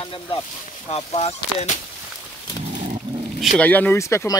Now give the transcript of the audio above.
And them that 10:30. Sugar, you have no respect for my.